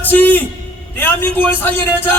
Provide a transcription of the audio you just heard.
같이 대한민국을 살려내자.